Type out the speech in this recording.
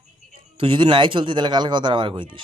তুই যদি নাই চলতি তাহলে কালকে কথা আমার কই দিস.